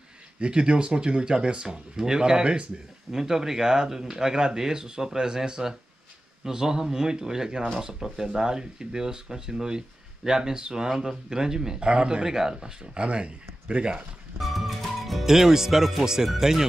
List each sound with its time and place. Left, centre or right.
0.4 s speech: right
13.0 s speech: right
14.4 s speech: centre